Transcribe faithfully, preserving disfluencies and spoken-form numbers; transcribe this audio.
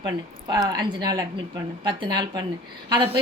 பண்ணு, அஞ்சு நாள் அட்மிட் பண்ணு, பத்து நாள் பண்ணு, அதை போய்.